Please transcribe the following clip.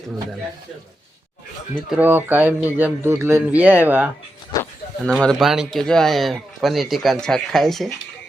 મજાનું. મિત્રો, કાયમની જેમ દૂધ લઈને વ્યા આવ્યા અને અમારે ભાણી જો અહીંયા પનીર ટીકાનું શાક ખાય છે.